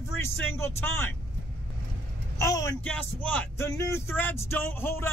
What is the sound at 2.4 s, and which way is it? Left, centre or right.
Speech, centre.